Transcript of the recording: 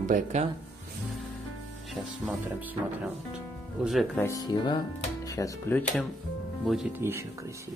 Бека. Сейчас смотрим, смотрим. Вот. Уже красиво. Сейчас включим, будет еще красивее.